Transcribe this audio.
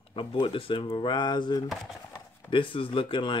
I bought this in Verizon. This is looking like.